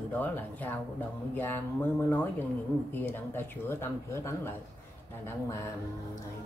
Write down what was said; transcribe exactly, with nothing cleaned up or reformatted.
Đó là sao bắt đầu mới ra mới mới nói cho những người kia đặng ta sửa tâm sửa tánh lại, là đặng mà.